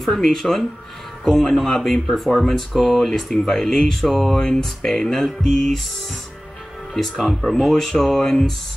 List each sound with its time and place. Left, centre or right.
0.0 s speech: centre
4.4 s speech: centre
6.9 s speech: centre